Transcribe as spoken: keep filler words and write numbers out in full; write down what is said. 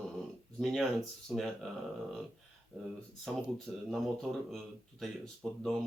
Zmieniając w sumie e, e, samochód na motor e, tutaj spod domu.